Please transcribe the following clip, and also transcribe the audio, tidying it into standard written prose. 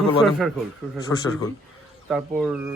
সরষের খোল, সরষের খোল। তারপর।